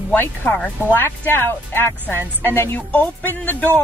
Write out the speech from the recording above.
White car, blacked out accents, and then you open the door.